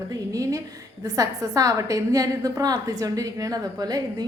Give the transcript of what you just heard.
ഇനി ഇത് സക്സസ് ആവട്ടെ എന്ന് ഞാനിത് പ്രാർത്ഥിച്ചുകൊണ്ടിരിക്കുകയാണ്. അതുപോലെ ഇത്.